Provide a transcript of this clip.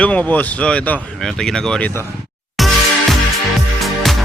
Yung mga boss, so ito, meron tayong ginagawa dito.